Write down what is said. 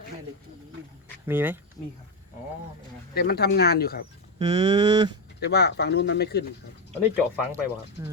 แม่เหล็ก มีไหม มีครับ อ๋อ แต่มันทำงานอยู่ครับ อืม แต่ว่าฝั่งนู้นมันไม่ขึ้นครับ อันนี้เจาะฝังไปบ่ครับ?